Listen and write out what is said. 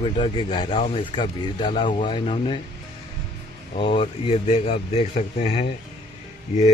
Metre के गहराव में इसका बीज डाला हुआ है इन्होंने। और ये आप देख सकते हैं, ये।